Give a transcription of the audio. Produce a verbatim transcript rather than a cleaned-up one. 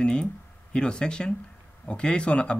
Ni hero section. Okay, so na.